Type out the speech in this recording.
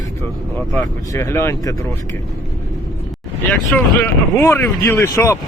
То отак от ще гляньте трошки. Якщо вже гори вділи шапку,